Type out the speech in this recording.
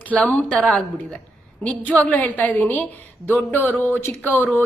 Slum ತರ ಆಗ್ಬಿಟ್ಟಿದೆ. ನಿಜವಾಗ್ಲೂ ಹೇಳ್ತಾ ಇದ್ದೀನಿ, ದೊಡ್ಡೋರು ಚಿಕ್ಕವರು.